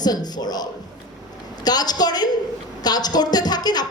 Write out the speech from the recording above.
For all. কাজ করেন, কাজ করতে থাকেন।